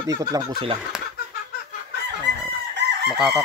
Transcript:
Ikot lang po sila. Makaka